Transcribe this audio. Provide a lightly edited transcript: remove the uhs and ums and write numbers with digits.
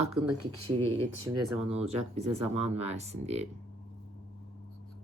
Aklındaki kişiyle iletişim ne zaman olacak, bize zaman versin diyelim.